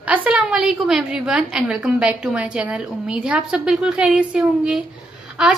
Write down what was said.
अस्सलाम वालेकुम everyone and welcome back to my channel. उम्मीद है आप सब बिल्कुल खैरियत से होंगे। आज